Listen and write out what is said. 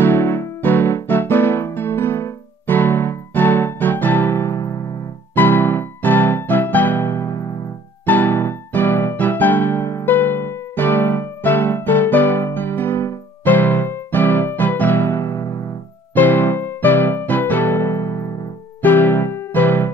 (no speech)